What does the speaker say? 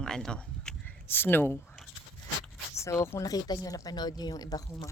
Ano, snow. So, kung nakita nyo, napanood nyo yung iba kong mga